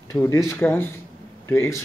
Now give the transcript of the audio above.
To discuss, to